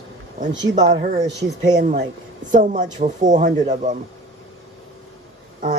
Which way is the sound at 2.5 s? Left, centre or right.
Right.